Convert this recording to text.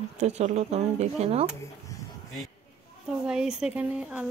তো চলো তুমি দেখে নাও। তো গাইস, এখানে।